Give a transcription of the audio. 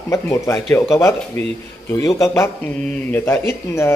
Mất một vài triệu các bác, vì chủ yếu các bác người ta ít.